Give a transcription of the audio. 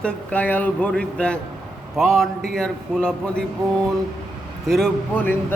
கயல் பொறித்த பாண்டியர் குலபதி போல் திருப்பொலிந்த.